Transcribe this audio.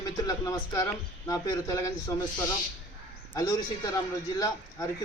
మిత్రులకు నమస్కారం. నా పేరు తెలగంజి సోమేశ్వరరావు. అల్లూరి సీతారామరాజు జిల్లా అరకు.